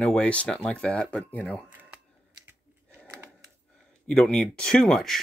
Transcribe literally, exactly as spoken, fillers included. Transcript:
No waste, nothing like that, but, you know, you don't need too much.